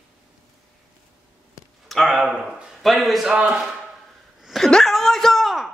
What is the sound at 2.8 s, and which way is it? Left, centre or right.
Speech, centre.